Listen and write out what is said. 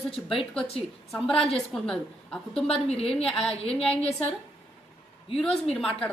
వచ్చి బయటకు వచ్చి సంబరాలు చేసుకుంటున్నారు. ఆ కుటుంబాన్ని మీరు ఏం న్యాయం చేశారు? ఈరోజు మీరు మాట్లాడుతున్నారు.